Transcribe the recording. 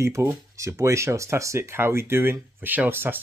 People, it's your boy Shellztastic. How we doing? For Shellztastic.